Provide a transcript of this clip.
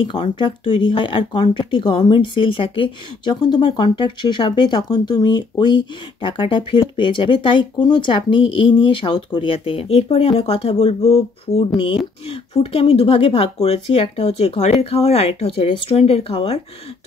Contract তৈরি হয়, আর কন্ট্রাক্টটি government seal থাকে। যখন তোমার কন্ট্রাক্ট শেষ হবে তখন তুমি ওই টাকাটা ফেরত পেয়ে যাবে, তাই কোনো চাপ নেই এই নিয়ে সাউথ কোরিয়াতে। এরপরে আমরা কথা বলবো ফুড নিয়ে। ফুডকে আমি দুভাগে ভাগ করেছি, একটা হচ্ছে ঘরের খাবার আর একটা হচ্ছে রেস্টুরেন্টের খাবার।